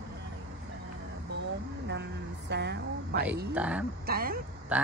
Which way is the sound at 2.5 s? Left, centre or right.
Right.